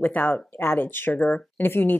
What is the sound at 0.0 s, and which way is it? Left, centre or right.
Speech, left.